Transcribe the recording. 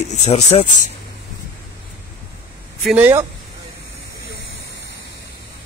تهرسات. فين هي؟